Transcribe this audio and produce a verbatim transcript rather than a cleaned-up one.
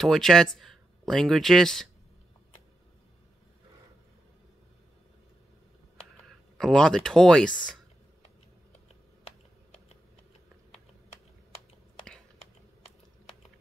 Toy Chats, languages. A lot of the toys.